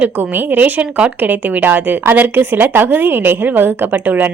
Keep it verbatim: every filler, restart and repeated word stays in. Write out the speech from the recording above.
அனைவருக்குமே ration card கிடைத்துவிடாது. அதற்கு சில தகுதி நிலைகள் வகுக்கப்பட்டுள்ளன.